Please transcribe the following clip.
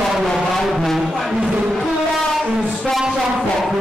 Of your Bible is a clear instruction for.